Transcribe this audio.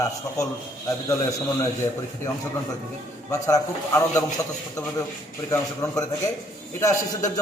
সকল বিদ্যালয়ের সমন্বয়ে যে পরীক্ষাটি অংশগ্রহণ করে থাকে, বাচ্চারা খুব আনন্দ এবং স্বতঃস্ফূর্তভাবে পরীক্ষায় অংশগ্রহণ করে থাকে। এটা শিশুদের।